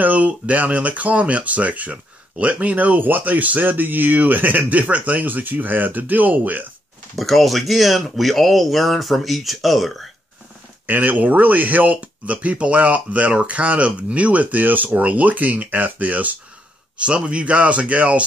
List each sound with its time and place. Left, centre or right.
0.0 s speech: right
7.2 s speech: centre
10.9 s speech: right